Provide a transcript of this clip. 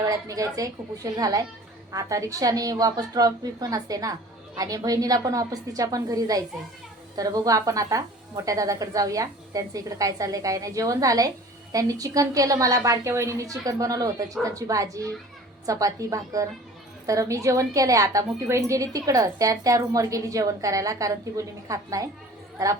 वेळात निघायचंय, खूप उशीर झालाय. आता रिक्षाने वापस, ट्रॉफिक पण असते ना, आणि बहिणीला पण वापस तिच्या पण घरी जायचंय. तर बघू आपण आता मोठ्या दादाकडे जाऊया, त्यांचं इकडे काय चाललंय काय नाही. जेवण झालंय, त्यांनी चिकन केलं मला, बारक्या बहिणीने चिकन बनवलं होतं, चिकनची भाजी, चपाती, भाकर. तर मी जेवण केलंय. आता मोठी बहीण गेली तिकडं, त्या त्या रूमवर गेली जेवण करायला, कारण ती बोलली मी खात नाही. तर आपण.